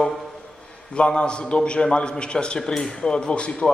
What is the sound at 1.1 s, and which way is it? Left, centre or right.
A man's voice, left.